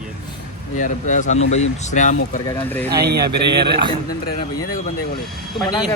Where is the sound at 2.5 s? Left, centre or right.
Centre.